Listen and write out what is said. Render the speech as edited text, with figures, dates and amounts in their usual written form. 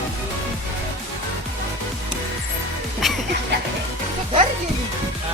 तो धर गेली।